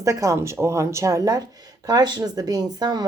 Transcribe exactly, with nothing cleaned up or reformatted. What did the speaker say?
Kalmış o hançerler. Karşınızda bir insan var.